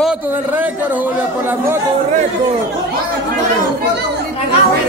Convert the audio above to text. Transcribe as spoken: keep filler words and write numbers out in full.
Foto del récord, Julio, por la foto del récord.